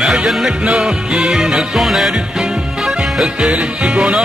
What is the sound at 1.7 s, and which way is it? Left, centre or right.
Music, centre.